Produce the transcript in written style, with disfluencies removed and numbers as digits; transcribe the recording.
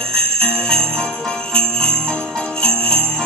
(no speech)